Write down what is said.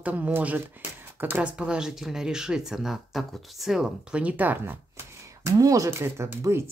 Может как раз положительно решиться на так вот в целом, планетарно. Может это быть.